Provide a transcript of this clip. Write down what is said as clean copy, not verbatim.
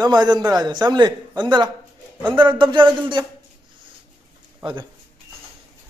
Sam आजा, अंदर आजा। सैम ले अंदर आ, अंदर आ, दब जाएगा, जल्दी आ, आजा।